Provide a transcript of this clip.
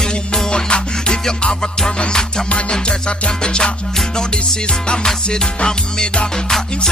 Pneumonia. If you have a thermometer, man, you test a temperature. Now this is a message from me doctor. Him say.